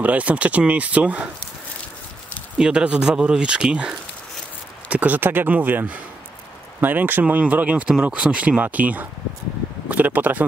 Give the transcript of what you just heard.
Dobra, jestem w trzecim miejscu i od razu dwa borowiczki. Tylko że tak jak mówię, największym moim wrogiem w tym roku są ślimaki, które potrafią